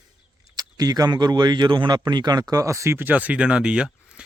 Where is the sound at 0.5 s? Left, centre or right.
Right.